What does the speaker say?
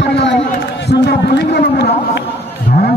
ସୁନ୍ଦର ବୋଲିଂର ନମୁନା।